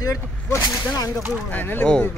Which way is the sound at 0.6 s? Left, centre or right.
Left.